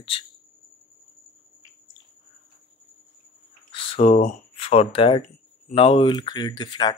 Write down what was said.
So for that, now we will create the flat.